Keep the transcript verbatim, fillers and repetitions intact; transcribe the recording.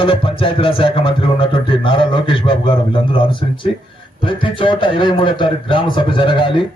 పంచాయతీరాజ్ శాఖ మంత్రి ఉన్నటువంటి నారా లోకేష్ బాబు గారు వీళ్ళందరూ అనుసరించి ప్రతి చోట ఇరవై మూడో తారీఖు గ్రామ సభ జరగాలి.